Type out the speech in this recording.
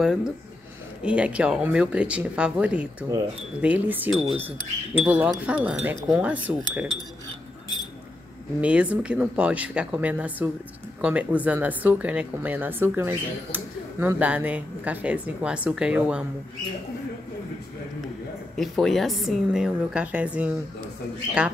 E aqui, ó, o meu pretinho favorito. Delicioso. E vou logo falando, é com açúcar. Mesmo que não pode ficar comendo açúcar, usando açúcar, né? Comendo açúcar, mas não dá, né? Um cafezinho com açúcar eu amo. E foi assim, né? O meu cafezinho.